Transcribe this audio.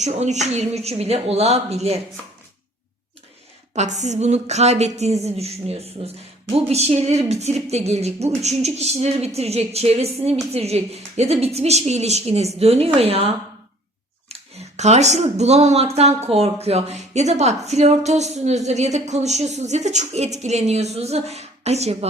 13'ü, 23'ü bile olabilir. Bak siz bunu kaybettiğinizi düşünüyorsunuz. Bu bir şeyleri bitirip de gelecek. Bu üçüncü kişileri bitirecek, çevresini bitirecek ya da bitmiş bir ilişkiniz dönüyor ya. Karşılık bulamamaktan korkuyor. Ya da bak flörtözsünüzdür ya da konuşuyorsunuz ya da çok etkileniyorsunuz. Acaba